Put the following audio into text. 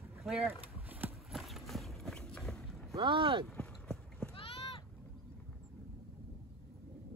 Clear. Run!